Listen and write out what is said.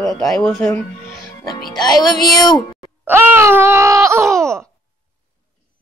Die with him. Let me die with you. Oh! Oh!